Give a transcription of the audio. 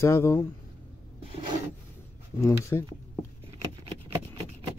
No sé.